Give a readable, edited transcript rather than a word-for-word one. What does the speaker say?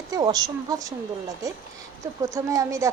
অসম্ভব সুন্দর লাগে। তো প্রথমে আমি।